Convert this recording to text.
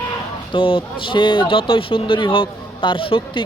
তো সে যতই সুন্দরী হোক, তার শক্তি।